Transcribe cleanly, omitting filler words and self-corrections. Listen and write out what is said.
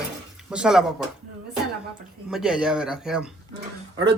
મસાલા પાપડ. મસાલા પાપડ થઈ. મજા જ આવે રાખે એમ. અડદ.